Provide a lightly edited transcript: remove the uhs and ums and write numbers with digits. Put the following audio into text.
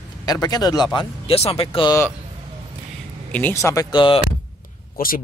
Airbagnya ada 8, dia sampai ke ini, sampai ke kursi.